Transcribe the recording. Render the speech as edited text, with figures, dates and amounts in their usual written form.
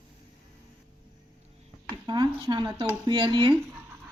हे पहा, छान आता उकळी आली आहे.